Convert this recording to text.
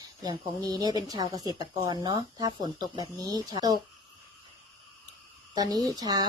อย่างของนีเนี่ยเป็นชาวเกษตรกรเนาะถ้าฝนตกแบบนี้เช้าตก ตอนนี้เช้า